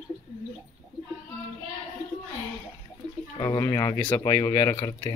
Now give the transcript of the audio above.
अब हम यहाँ की सफाई वगैरह करते हैं।